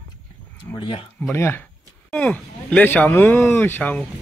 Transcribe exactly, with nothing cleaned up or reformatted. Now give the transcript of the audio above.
बढ़िया बढ़िया है। ले शामू शामू।